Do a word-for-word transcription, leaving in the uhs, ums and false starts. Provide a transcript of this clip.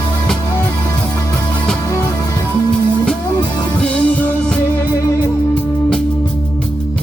내 맘 깊은 곳에.